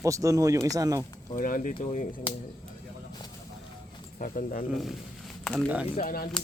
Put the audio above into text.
Tapos doon ho yung isa, no? O, nandito yung isa niya. Tatandaan lang. Tandaan. Yung isa, nandito.